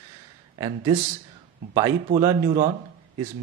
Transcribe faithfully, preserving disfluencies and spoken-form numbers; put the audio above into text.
And this bipolar neuron is